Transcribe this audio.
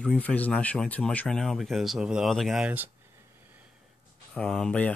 Greenface is not showing too much right now because of the other guys. But yeah,